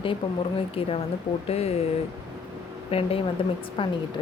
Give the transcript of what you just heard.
இப்போ முருங்கைக்கீரை வந்து போட்டு ரெண்டையும் வந்து மிக்ஸ் பண்ணிக்கிட்டு.